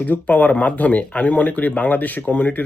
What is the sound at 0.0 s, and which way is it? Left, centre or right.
Speech, left.